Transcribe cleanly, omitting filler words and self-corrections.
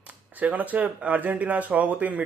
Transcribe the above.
সেখানে হচ্ছে আর্জেন্টিনার সভাপতি।